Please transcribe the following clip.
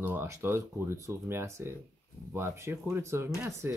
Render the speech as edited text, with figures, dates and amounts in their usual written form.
Ну, а что курицу в мясе? Вообще курица в мясе.